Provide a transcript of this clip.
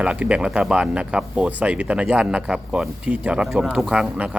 ลากกินแบ่งรัฐบาลนะครับ โปรดใส่วิจารณญาณนะครับ ก่อนที่จะรับชมทุกครั้งนะครับ